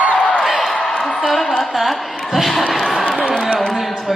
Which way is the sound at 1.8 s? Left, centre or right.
Centre.